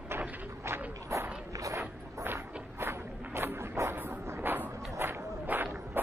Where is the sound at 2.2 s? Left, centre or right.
Right.